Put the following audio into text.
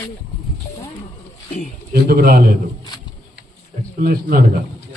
ఎందుకు రాలేదు? ఎక్స్ప్లెనేషన్ అడగాలి.